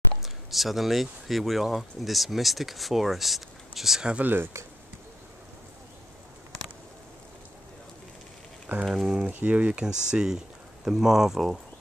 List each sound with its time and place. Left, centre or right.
0.2 s speech: centre
4.2 s speech: right
8.8 s speech: centre
9.3 s speech: right; by 11.4 s centre